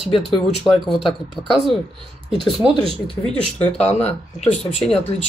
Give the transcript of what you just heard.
Тебе твоего человека вот так вот показывают, и ты смотришь, и ты видишь, что это она. Ну, то есть вообще не отличить.